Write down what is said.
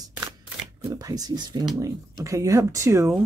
For the Pisces family. Okay, you have two.